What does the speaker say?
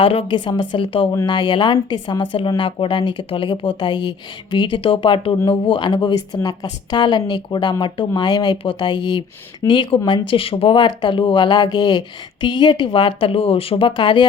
ఆరోగ్య సమస్యలతో ఉన్న ఎలాంటి సమస్యలున్నా కూడా నీకు తొలగిపోతాయి. వీటితో పాటు నువ్వు అనుభవిస్తున్న కష్టాలన్నీ కూడా మటు మాయమైపోతాయి. నీకు మంచి శుభవార్తలు, అలాగే తీయటి వార్తలు, శుభకార్యాలు.